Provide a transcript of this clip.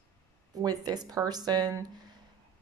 with this person.